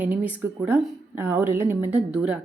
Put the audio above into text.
ಎನಿಮೀಸ್ಗೂ ಕೂಡ ಅವರೆಲ್ಲ ನಿಮ್ಮಿಂದ ದೂರ.